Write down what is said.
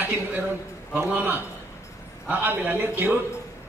Lakin 'beron ko ŋoma. A mila lir kirut.